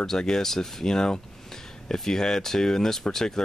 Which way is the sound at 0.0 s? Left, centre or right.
Centre.